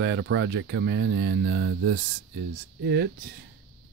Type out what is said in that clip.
I had a project come in, and this is it.